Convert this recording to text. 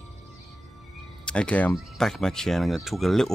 Okay, I'm back in my chair and I'm going to talk a little